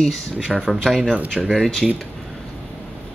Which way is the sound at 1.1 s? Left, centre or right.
Right.